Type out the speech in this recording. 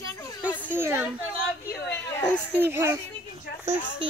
I see him. I see him. I see.